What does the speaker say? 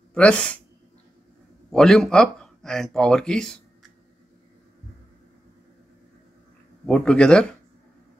Press volume up and power keys both together.